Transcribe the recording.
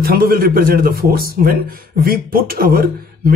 Thumb will represent the force when we put our